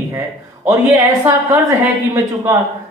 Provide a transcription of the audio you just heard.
है। और ये ऐसा कर्ज है कि मैं चुका।